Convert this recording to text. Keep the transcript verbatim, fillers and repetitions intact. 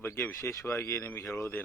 ಬಗ್ಗೆ ವಿಶೇಷವಾಗಿ ನಿಮಗೆ ಹೇಳೋದೇನು.